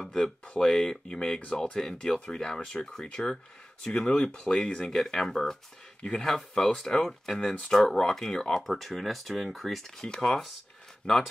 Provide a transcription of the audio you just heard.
The play, you may exalt it and deal 3 damage to a creature. So you can literally play these and get Ember. You can have Faust out and then start rocking your Opportunist to increased key costs. Not to